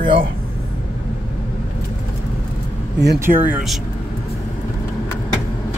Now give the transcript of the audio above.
The interior's.